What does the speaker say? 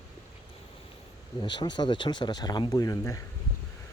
예, 설사도 철사라 잘 안 보이는데.